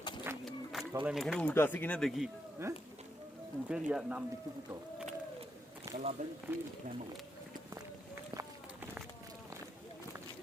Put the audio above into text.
চলেন, এখানে উট আছে কিনা দেখি। হ্যাঁ, উটের নাম দেখতেছি তো, ক্যামেল।